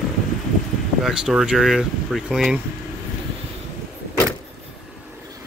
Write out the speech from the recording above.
Back storage area, pretty clean.